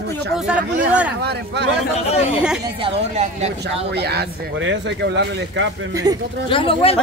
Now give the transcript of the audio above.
Yo puedo usar la pulidora. Por eso hay que hablarle el escape, men. Yo no vuelvo.